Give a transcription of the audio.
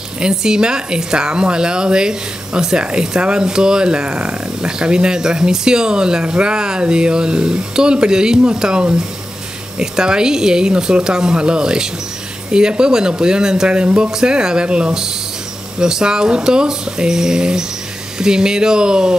Encima estábamos al lado de, o sea, estaban todas las cabinas de transmisión, la radio, todo el periodismo estaba ahí y ahí nosotros estábamos al lado de ellos. Y después, bueno, pudieron entrar en Boxer a ver los autos. Primero.